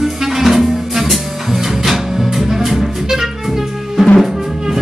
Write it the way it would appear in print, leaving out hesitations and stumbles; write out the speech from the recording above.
(no speech)